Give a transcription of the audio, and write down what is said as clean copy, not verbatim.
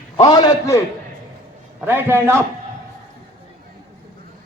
All athlete, right hand up.